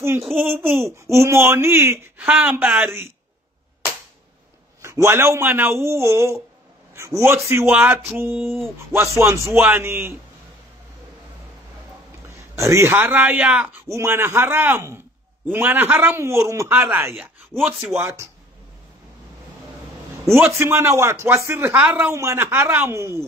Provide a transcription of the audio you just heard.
Nkubu, umoni, hambari. Wala umwana uwo, wo tsi watru, wasi Wandzuwani. Riharaya umwana haramu. Umwana haramu wo rumharaya. Wo tsi watru. Wo tsi mwana watru, wasi rihara umwana haramu uwo.